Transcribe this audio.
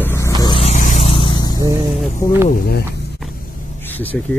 ですけど、このようにね、史跡。